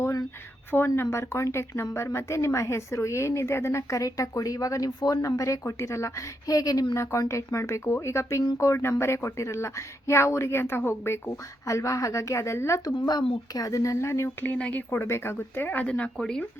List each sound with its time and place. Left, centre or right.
0.0 s a sound: left
0.7 s speech: centre
1.1 s speech: left
4.9 s speech: left
5.2 s speech: left
12.8 s speech: left
14.4 s speech: left